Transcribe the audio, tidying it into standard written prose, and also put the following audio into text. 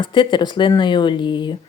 Мастити рослинною олією.